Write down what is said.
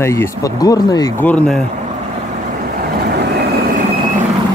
Есть подгорная и горная.